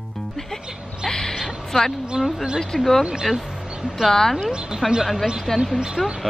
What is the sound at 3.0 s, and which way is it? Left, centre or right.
Speech, right.